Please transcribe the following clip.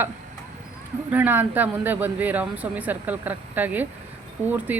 ಹೊರಡೋಣ ಅಂತ ಮುಂದೆ ಬಂದ್ವಿ. ರಾಮಸ್ವಾಮಿ ಸರ್ಕಲ್ ಕರೆಕ್ಟಾಗಿ ಪೂರ್ತಿ.